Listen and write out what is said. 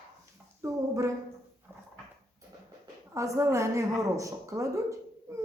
Добре. А зелений горошок кладуть?